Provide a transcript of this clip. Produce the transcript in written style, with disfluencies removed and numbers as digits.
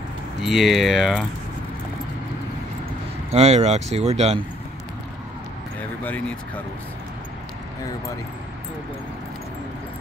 Yeah. All right, Roxy, we're done. Everybody needs cuddles. Everybody. Everybody.